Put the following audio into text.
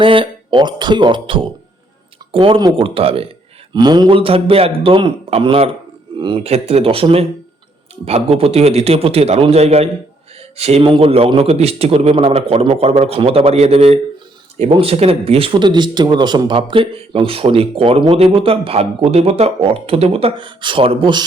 অর্থই অর্থ, কর্ম করতে হবে। মঙ্গল থাকবে একদম আপনার ক্ষেত্রে দশমে, ভাগ্যপতি হয়ে দ্বিতীয় পতি হয়ে দারুণ জায়গায়। সেই মঙ্গল লগ্নকে দৃষ্টি করবে, মানে আমরা কর্ম করবার ক্ষমতা বাড়িয়ে দেবে। এবং সেখানে বৃহস্পতি দৃষ্টি করবে দশম ভাবকে, এবং শনি কর্মদেবতা, ভাগ্যদেবতা, অর্থদেবতা, সর্বস্ব।